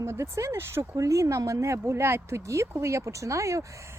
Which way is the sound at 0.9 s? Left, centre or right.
Right.